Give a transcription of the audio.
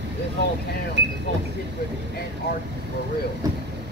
This whole town, this whole city would be anarchy for real.